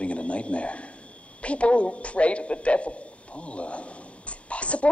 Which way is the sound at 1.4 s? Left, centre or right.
Left.